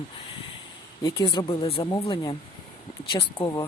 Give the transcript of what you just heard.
Які зробили замовлення частково.